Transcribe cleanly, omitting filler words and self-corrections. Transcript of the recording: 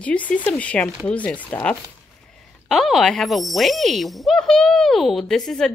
Do you see some shampoos and stuff? Oh, I have a Ouai. Woohoo! This is a